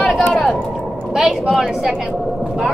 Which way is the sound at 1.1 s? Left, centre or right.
Centre.